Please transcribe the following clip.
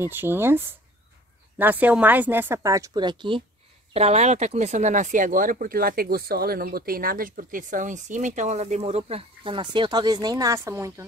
Bonitinhas. Nasceu mais nessa parte por aqui. Pra lá ela tá começando a nascer agora, porque lá pegou solo, eu não botei nada de proteção em cima, então ela demorou pra nascer. Eu talvez nem nasça muito.